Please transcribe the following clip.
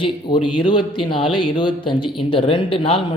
ஒரு 24, 25 இந்த 2 நாள்.